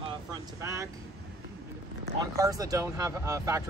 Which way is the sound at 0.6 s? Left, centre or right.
Centre.